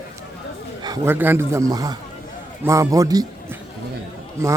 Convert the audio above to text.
Welcome to the Mahabodhi.